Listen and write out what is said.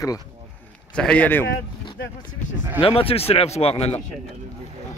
الله، تحية لهم. لا ما تبي السلعة في سواقنا لا.